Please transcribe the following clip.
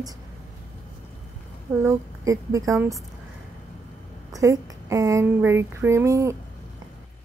Look, it becomes thick and very creamy.